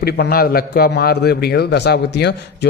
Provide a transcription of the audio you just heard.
எப்படி பண்ணால் அது லக்காக மாறுது அப்படிங்கிறது தசாபத்தியும்.